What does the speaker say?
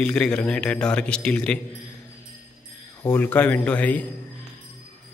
Steel grey granite है, dark steel grey. Hall का window है ये।